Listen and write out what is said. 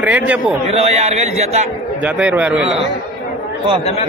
Rate చెప్పు. 26,000 జత. జత 26,000.